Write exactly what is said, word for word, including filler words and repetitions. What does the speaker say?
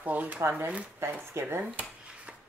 Fully funded Thanksgiving.